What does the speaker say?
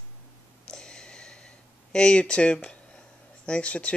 Hey YouTube, thanks for tuning.